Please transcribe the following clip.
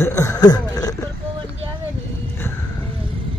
ઉપર પવન જે આવે ને.